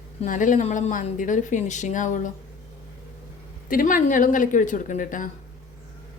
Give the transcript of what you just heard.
എന്നാലല്ലേ നമ്മളെ മന്തിയുടെ ഒരു ഫിനിഷിങ് ആവുള്ളൂ. ഇത്തിരി മഞ്ഞളും കലക്കി ഒഴിച്ച് കൊടുക്കുന്നുണ്ട് കേട്ടോ.